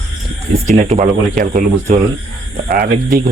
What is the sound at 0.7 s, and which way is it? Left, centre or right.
Speech, right.